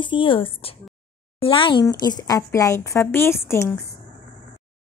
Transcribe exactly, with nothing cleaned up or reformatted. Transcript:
Is used. Lime is applied for bee stings.